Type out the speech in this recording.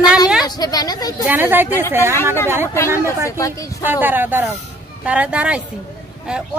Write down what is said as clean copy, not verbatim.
ভ্যানে যাইতেছে, আমাকে ভ্যানেতে নামে পাখি দাঁড়াও দাঁড়াও, তারা দাঁড়াইছি।